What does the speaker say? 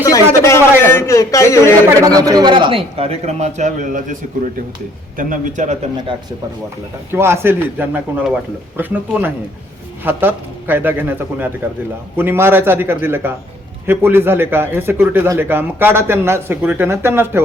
नाही, इथं काय पाठीमागे उभा राहिला. काय हे कोणी पाठीमागे उभा राहत नाही. कार्यक्रमाच्या वेळेला जे सिक्युरिटी होते त्यांना विचारा, त्यांना काय आक्षेपार्ह वाटलं का, किंवा असेलही ज्यांना कोणाला वाटलं, प्रश्न तो नाही. हातात कायदा घेण्याचा कोणी अधिकार दिला? कोणी मारायचा अधिकार दिला का? हे पोलीस झाले का? हे सिक्युरिटी झाले का? मग काढा त्यांना, सिक्युरिटीना त्यांनाच ठेवा.